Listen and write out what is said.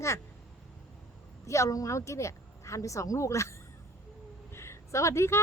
ค่ะ ที่เอาลงมาเมื่อกี้เนี่ยทานไป2 ลูกแล้ว สวัสดีค่ะ